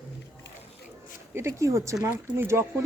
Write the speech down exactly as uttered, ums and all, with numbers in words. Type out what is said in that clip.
এটা কি হচ্ছে মা? তুমি যখন